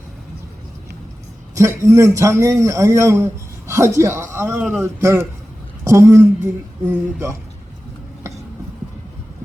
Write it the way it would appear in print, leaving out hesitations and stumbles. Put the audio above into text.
있는 장애인이 아니라면 하지 않아도 될 고민들입니다.